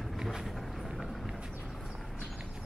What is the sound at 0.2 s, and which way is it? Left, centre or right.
Vehicle, centre.